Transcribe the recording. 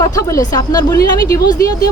কথা বলেছে, আপনার বোনের আমি ডিভোর্স দিয়ে দিয়ে।